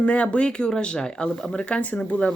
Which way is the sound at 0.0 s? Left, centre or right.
Left.